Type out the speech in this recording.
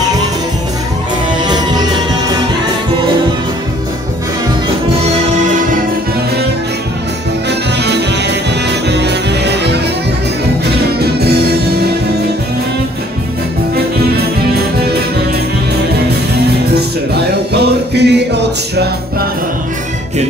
Strzelają korki od szampana.